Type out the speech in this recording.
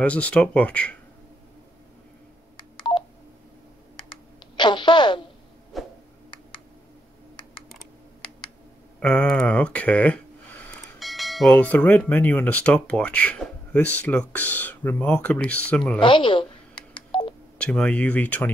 There's a stopwatch. Confirm. Ah, okay. Well, with the red menu and the stopwatch, this looks remarkably similar menu to my UV25.